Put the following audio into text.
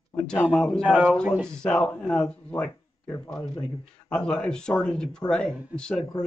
One time I was about to No, close this out, and I was like, dear Father, thank you. I started to pray instead of